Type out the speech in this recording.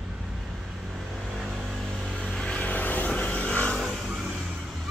(no speech)